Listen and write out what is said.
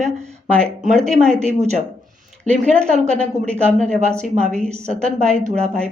મળતી માહિતી મુજબ, લીમખેડા તાલુકાના ગુમડી ગામના રહેવાસી માવી સતનભાઈ ધુળાભાઈ.